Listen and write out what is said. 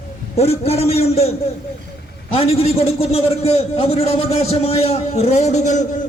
ഒരു കടമയുണ്ട്. ആ നികുതി കൊടുക്കുന്നവർക്ക് അവരുടെ അവകാശമായ റോഡുകൾ.